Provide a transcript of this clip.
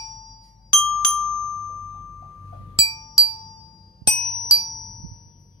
(no speech)